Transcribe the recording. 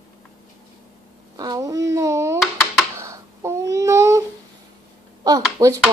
Oh no. Oh no. Oh, which one?